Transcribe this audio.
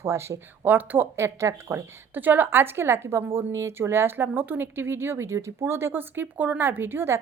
আসে, অর্থ অ্যাট্রাক্ট করে। তো চলো আজকে লাকি বাম্বু নিয়ে চলে আসলাম নতুন একটি ভিডিও। ভিডিওটি পুরো দেখো, স্কিপ করো না। আর ভিডিও।